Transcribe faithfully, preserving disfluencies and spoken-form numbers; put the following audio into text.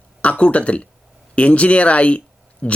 അക്കൂട്ടത്തിൽ എഞ്ചിനീയറായി.